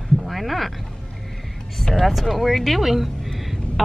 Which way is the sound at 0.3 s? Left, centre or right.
Centre.